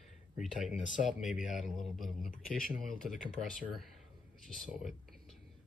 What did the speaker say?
Retighten this up, maybe add a little bit of lubrication oil to the compressor, just so it